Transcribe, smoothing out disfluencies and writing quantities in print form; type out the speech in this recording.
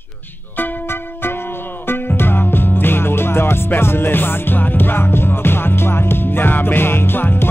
Dino the Dart Specialist. You know what I mean?